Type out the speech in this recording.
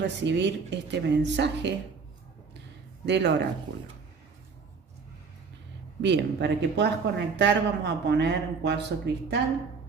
Recibir este mensaje del oráculo. Bien, para que puedas conectar vamos a poner un cuarzo cristal.